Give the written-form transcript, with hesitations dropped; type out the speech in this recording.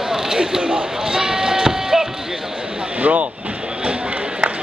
Bra.